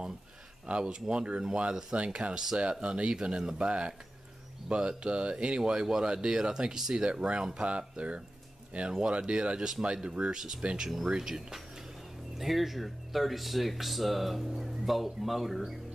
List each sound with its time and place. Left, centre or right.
0.7 s speech: right
7.1 s speech: right
10.8 s speech: centre
11.1 s speech: centre
12.4 s speech: centre